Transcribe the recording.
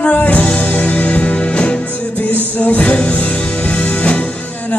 Right to be selfish.